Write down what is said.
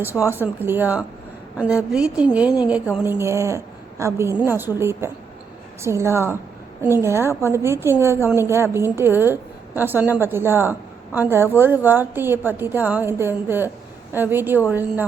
சுவாசம் இருக்கு இல்லையா, அந்த ப்ரீத்திங்கை நீங்கள் கவனிங்க அப்படின்னு நான் சொல்லியிருப்பேன். சரிங்களா? நீங்கள் அப்போ அந்த ப்ரீத்திங்கை கவனிங்க அப்படின்ட்டு நான் சொன்னேன் பார்த்தீங்களா? அந்த ஒரு வார்த்தையை பற்றி தான் இந்த வீடியோவில் நான்.